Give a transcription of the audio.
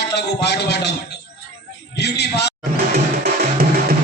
పాటుపడ్డాం. Beauty.